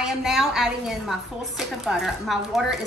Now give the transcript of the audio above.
I am now adding in my full stick of butter. My water is